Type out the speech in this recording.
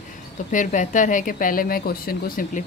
तो फिर बेहतर है कि पहले मैं क्वेश्चन को सिंप्लीफाई।